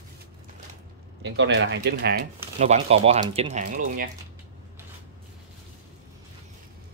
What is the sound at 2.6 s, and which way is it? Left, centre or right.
Speech, centre.